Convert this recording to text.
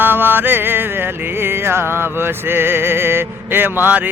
વારે વેલી આવશે એ મારી.